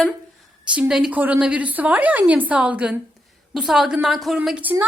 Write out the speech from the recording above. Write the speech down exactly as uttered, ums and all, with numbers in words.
Şimdi hani koronavirüsü var ya annem, salgın. Bu salgından korunmak için ne